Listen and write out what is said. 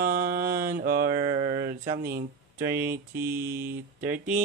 Or something 2013.